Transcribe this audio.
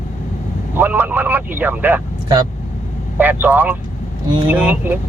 มันสิย้ำเด้อ ครับ 82 1